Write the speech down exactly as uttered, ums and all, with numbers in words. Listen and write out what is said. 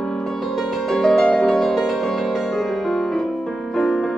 (no speech)